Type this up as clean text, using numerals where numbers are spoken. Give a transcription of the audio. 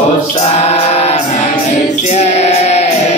Hosana en el cielo.